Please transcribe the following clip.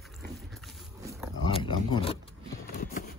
All right, I'm going to.